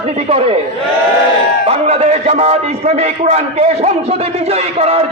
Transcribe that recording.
রাজনীতি করে। বাংলাদেশ জামায়াতে ইসলামী কোরআনকে সংসদে বিজয়ী করার।